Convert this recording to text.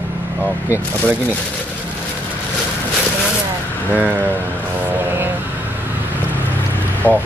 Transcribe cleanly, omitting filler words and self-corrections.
Oke, apa lagi nih? Nah, oh.